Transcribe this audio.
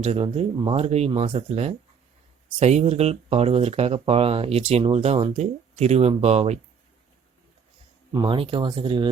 வந்து மார்கழி மாதத்தில் சைவர்கள் பாடுவதற்காக இயற்றிய நூல் தான் வந்து திருவெம்பாவை. மாணிக்கவாசகர்.